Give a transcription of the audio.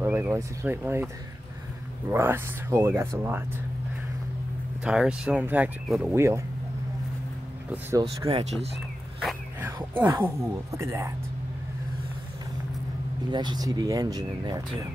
I like the license plate light. Rust. Oh, that's a lot. The tire is still intact with the wheel, but still scratches. Ooh, look at that. You can actually see the engine in there too.